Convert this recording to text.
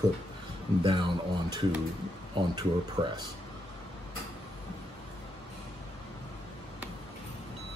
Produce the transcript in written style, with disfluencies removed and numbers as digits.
Put down onto a press.